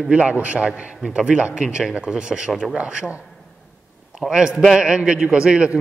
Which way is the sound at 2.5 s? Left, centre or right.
Centre.